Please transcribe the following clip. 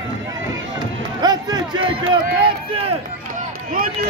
That's it, Jacob. That's it. Run your